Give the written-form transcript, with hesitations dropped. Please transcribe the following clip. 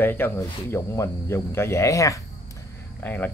Để cho người sử dụng mình dùng cho dễ ha. Đây là.